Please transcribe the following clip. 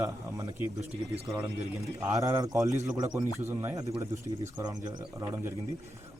మనకి దృష్టికి తీసుకురావడం జరిగింది. ఆర్ఆర్ఆర్ కాలనీస్లో కూడా కొన్ని ఇష్యూస్ ఉన్నాయి, అది కూడా దృష్టికి తీసుకురావడం జరిగింది.